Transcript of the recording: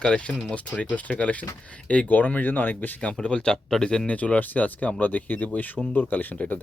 Collection, most requested collection. এই গরমের জন্য অনেক বেশি কমফোর্টেবল। চারটা ডিজাইন নিয়ে চলে আসছি আজকে, আমরা দেখিয়ে দেবো এই সুন্দর কালেকশনটা। এটা।